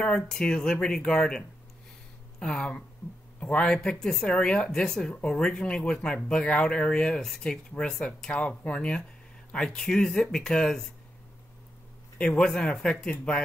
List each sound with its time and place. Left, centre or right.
0.0 s speech: centre
12.2 s speech: centre